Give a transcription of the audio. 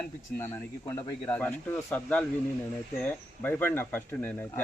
అనిపించింది అన్న నీకు కొండపైకి రాగానే? ఫస్ట్ శబ్దాలు విని నేనైతే భయపడినా. ఫస్ట్ నేనైతే.